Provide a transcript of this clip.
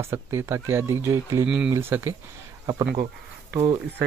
सकते हैं ताकि अधिक जो क्लीनिंग मिल सके अपन को। तो इस।